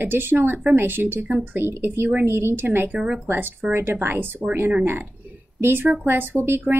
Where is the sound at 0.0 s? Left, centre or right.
Right.